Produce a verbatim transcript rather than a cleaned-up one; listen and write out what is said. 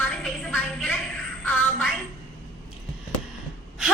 Face ഭയങ്കര ആ, ഭയങ്കര.